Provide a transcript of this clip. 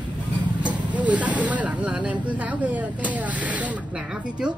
Cái quy tắc của máy lạnh là anh em cứ tháo cái mặt nạ phía trước.